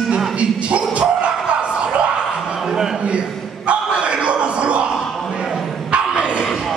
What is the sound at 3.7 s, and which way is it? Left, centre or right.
Crowd, right.